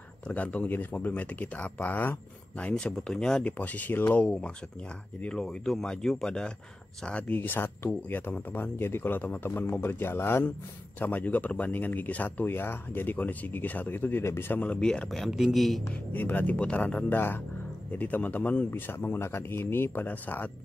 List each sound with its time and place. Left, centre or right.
0.3 s speech: left
2.7 s speech: centre
3.5 s speech: left
5.4 s speech: centre
7.3 s speech: left
14.6 s speech: centre
16.1 s speech: left
18.7 s speech: left